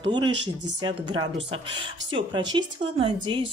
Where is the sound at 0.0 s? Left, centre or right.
Centre.